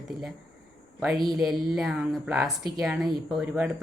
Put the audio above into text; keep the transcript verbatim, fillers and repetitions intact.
വഴിയിലെല്ലാം അങ്ങ് പ്ലാസ്റ്റിക്കാണ്. ഇപ്പോൾ ഒരുപാട്.